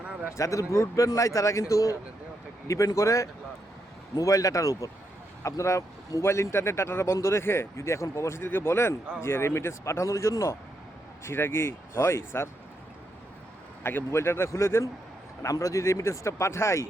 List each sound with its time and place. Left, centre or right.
0.0 s a sound: centre
0.3 s a man's voice: left
11.2 s a man's voice: left
13.8 s a man's voice: left